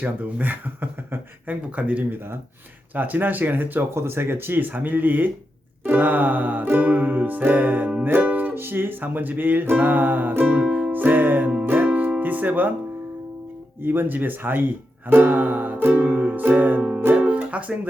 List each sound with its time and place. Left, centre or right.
0.0 s speech: right
10.6 s music: centre
13.8 s speech: right
15.1 s music: right